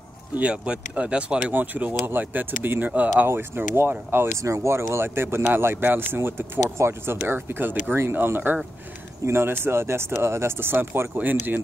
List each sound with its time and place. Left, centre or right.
0.4 s speech: centre
3.3 s speech: right
4.4 s speech: right